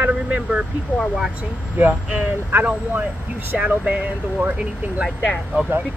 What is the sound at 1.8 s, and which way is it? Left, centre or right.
Speech, right.